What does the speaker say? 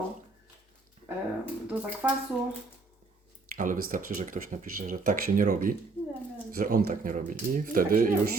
Do zakwasu. Ale wystarczy, że ktoś napisze, że tak się nie robi, że on tak nie robi. I wtedy już.